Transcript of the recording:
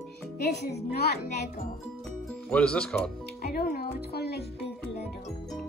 This is not Lego. What is this called? I don't know. It's called like Big Lego.